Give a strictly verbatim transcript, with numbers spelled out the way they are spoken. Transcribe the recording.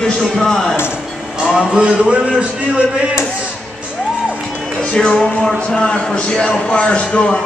Official time on Blue, the women of Steel Advance. Let's hear one more time for Seattle Firestorm.